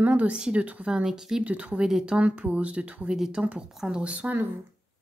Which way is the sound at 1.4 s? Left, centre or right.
Right.